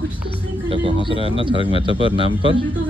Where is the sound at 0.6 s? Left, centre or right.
Centre.